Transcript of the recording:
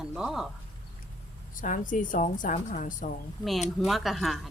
บ่ 342 352 แม่น หัวก็ห้า